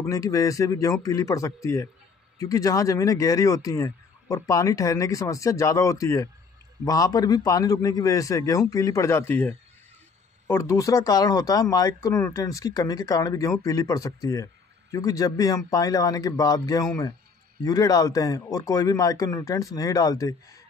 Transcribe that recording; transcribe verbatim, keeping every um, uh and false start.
रुकने की वजह से भी गेहूं पीली पड़ सकती है, क्योंकि जहां ज़मीनें गहरी होती हैं और पानी ठहरने की समस्या ज़्यादा होती है, वहां पर भी पानी रुकने की वजह से गेहूं पीली पड़ जाती है। और दूसरा कारण होता है माइक्रोन्यूट्रिएंट्स की कमी के कारण भी गेहूं पीली पड़ सकती है, क्योंकि जब भी हम पानी लगाने के बाद गेहूं में यूरिया डालते हैं और कोई भी माइक्रोन्यूट्रिएंट्स नहीं डालते।